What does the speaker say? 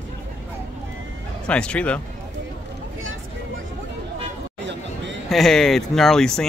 It's a nice tree though. Hey, it's Gnarly Sam.